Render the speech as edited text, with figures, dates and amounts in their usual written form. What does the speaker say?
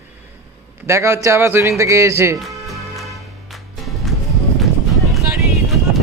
দেখা হচ্ছে আবার সুইমিং থেকে এসে।